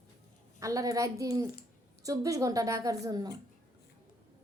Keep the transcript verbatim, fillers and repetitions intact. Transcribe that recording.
আল্লাহরে রাত দিন চব্বিশ ঘন্টা ডাকার জন্য।